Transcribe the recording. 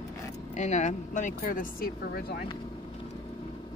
And let me clear this seat for Ridgeline.